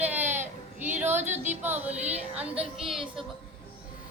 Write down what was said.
ఈరోజు దీపావళి, అందరికీ శుభ.